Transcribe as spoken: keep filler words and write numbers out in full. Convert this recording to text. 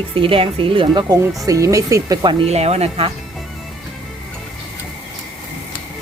สีแดงสีเหลืองก็คงสีไม่ติดไปกว่านี้แล้วนะคะ